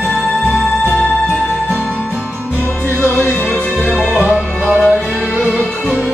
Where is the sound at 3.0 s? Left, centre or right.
Left.